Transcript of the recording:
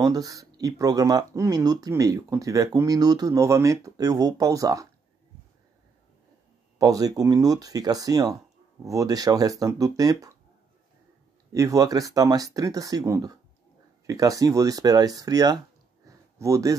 Micro-ondas e programar 1 minuto e meio. Quando tiver com 1 minuto, novamente eu vou pausar. Pausei com 1 minuto, fica assim, ó. Vou deixar o restante do tempo e vou acrescentar mais 30 segundos. Fica assim, vou esperar esfriar. Vou